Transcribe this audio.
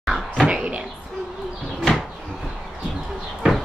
Start your dance.